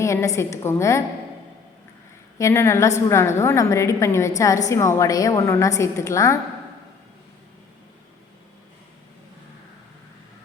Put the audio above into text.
எண்ணெய் சேர்த்துக்கோங்க. எண்ணெய் நல்லா சூடானதும் நம்ம ரெடி பண்ணி வச்ச அரிசி மாவு வடையை ஒன்று ஒன்றா சேர்த்துக்கலாம்.